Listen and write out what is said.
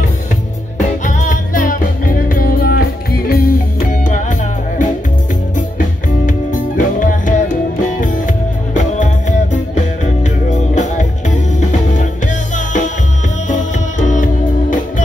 I never met a girl like you in my life. No, I haven't. No, I haven't met a girl like you. I never.